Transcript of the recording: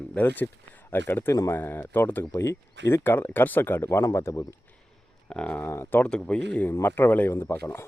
விதைச்சி அதுக்கடுத்து நம்ம தோட்டத்துக்கு போய், இது கரிசக்காடு, வானம் பார்த்த பூமி. தோட்டத்துக்கு போய் மற்ற வேலையை வந்து பார்க்கணும்.